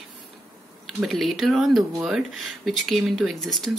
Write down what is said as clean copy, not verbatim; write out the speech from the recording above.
But later on, the word which came into existence